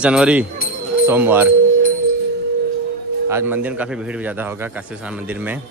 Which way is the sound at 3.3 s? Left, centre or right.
Centre.